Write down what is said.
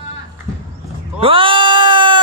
Wow!